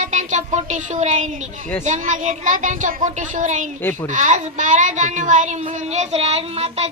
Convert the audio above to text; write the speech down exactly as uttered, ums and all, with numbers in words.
त्यांच्या पोटी शिवरायांनी. Yes. जन्म घेतला त्यांच्या पोटी शिवरायांनी. ए पोरी. आज बारा जानेवारी म्हणजेच राजमाता.